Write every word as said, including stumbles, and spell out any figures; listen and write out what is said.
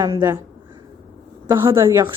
Həm də daha da yaxşı.